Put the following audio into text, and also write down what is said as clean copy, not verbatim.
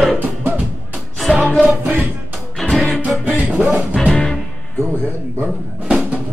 Stomp your feet, keep the beat. What? Go ahead and burn.